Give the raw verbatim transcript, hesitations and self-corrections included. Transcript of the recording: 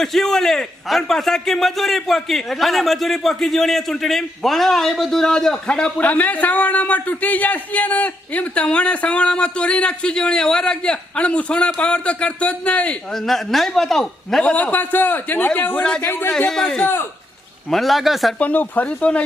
ડોશી ઓલે અને પાછા કે મજૂરી પોકી અને મજૂરી પોકી જીવણી એ ચૂંટણી. ભણા એ બધું રાજો ખાડાપુરા. અમે સવાણામાં તૂટી ગયા છીએ ને એમ તમારે સવાણામાં તોડી નાખશું જીવણી, હવા રાખજે. અને મુસોણા પાવર તો કરતો જ નહીં. ન- નહીં બતાવું, નહીં ઓહો બતાવું. પાછો જેને કહેવું એને ઓય ઉભું જેવું કહી દેજે નહીં. પાછો. મને લાગે સરપંચ નું ફરી તો નહીં.